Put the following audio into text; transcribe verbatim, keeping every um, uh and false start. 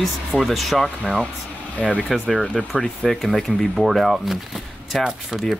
For the shock mounts, uh, because they're they're pretty thick and they can be bored out and tapped for the